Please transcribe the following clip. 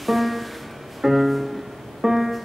(no speech)